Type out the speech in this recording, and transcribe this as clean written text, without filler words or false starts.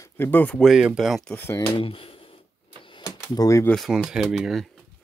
They both weigh about the same. I believe this one's heavier.